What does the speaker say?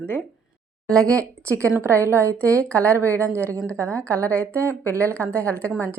అలాగే చికెన్ ఫ్రైలో అయితే కలర్ వేయడం జరిగింది కదా. కలర్ అయితే పిల్లలకి అంత హెల్త్కి మంచిది.